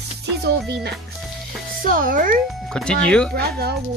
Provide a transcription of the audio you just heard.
Scizor VMAX. So Continue. My brother will